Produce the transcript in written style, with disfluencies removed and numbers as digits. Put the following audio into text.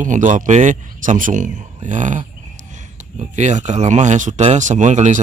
Untuk HP Samsung ya. Oke, agak lama ya, sudah ya, sambungan kali ini.